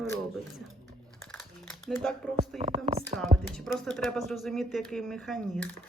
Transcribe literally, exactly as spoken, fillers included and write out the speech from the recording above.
Робиться. Не так просто їх там ставити. Чи просто треба зрозуміти, який механізм.